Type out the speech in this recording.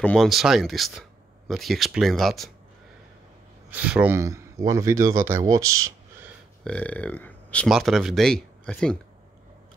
From one scientist that he explained that from one video that I watch, Smarter Every Day, I think.